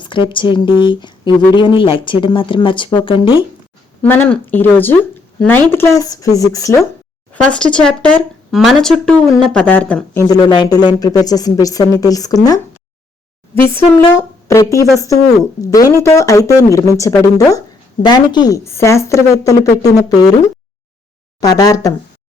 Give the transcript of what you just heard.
Subscribe చేయండి. ఈ వీడియోని లైక్ చేయడం మాత్రం మర్చిపోకండి. మనం ఈరోజు 9th class ఫిజిక్స్లో ఫస్ట్ చాప్టర్ మన చుట్టూ ఉన్న పదార్థం, ఇందులో line to line prepare చేసిన బిట్స్ అన్ని తెలుసుకుందాం. విశ్వంలో ప్రతి వస్తువు దేనితో అయితే నిర్మించబడిందో దానికి శాస్త్రవేత్తలు పెట్టిన పేరు పదార్థం.